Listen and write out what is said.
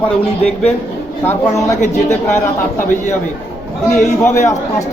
উনি দেখবেন, তারপর ওনাকে যেতে প্রায় রাত 8টা বেজে যাবে। তিনি এইভাবে 5টা।